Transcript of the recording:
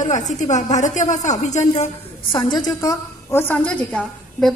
ଆସିଥିବା ଭାରତୀୟ ଭାଷା ଅଭିଯାନର ସଂଯୋଜକ ଓ ସଂଯୋଜିକା।